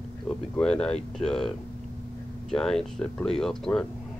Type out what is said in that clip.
Of the Granite Giants that play up front.